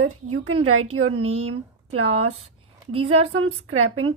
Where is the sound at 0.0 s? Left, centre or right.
Right.